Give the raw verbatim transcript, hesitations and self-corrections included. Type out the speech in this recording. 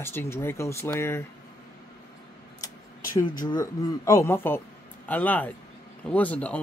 Dracoslayer. Two, oh, my fault. I lied. It wasn't the only.